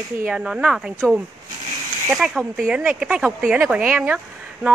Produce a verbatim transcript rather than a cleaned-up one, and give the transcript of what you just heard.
Thì nó nở thành chùm. Cái thạch hồng tía này, cái thạch hồng tía này của nhà em nhá. Nó.